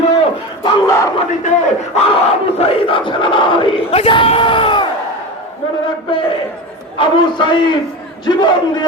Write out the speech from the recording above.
বাংলার মাটিতে আর আবু সাঈদ আছে না নাই? মনে রাখবে, আবু সাঈদ জীবন দিয়ে।